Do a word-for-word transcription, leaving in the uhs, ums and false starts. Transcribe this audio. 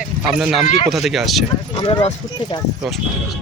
আপনার নাম কি, কোথা থেকে আসছেন? আমরা রসপুর থেকে আসছি। রসপুর থেকে আসছেন।